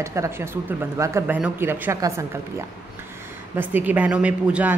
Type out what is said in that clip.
का रक्षा सूत्र बंधवाकर बहनों की रक्षा का संकल्प लिया। बस्ती की बहनों में पूजा,